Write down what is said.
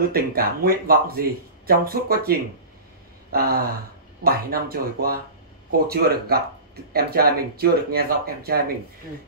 Tình cảm nguyện vọng gì trong suốt quá trình 7 năm trời qua cô chưa được gặp em trai mình, chưa được nghe giọng em trai mình?